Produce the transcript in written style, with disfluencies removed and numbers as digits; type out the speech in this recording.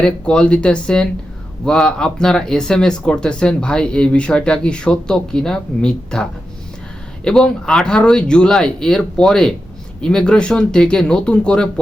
Call দিতেছেন বা আপনারা SMS করতেছেন, ভাই এই বিষয়টা কি সত্য কিনা মিথ্যা? এবং 18ই জুলাই এর পরে ইমিগ্রেশন থেকে নতুন করে।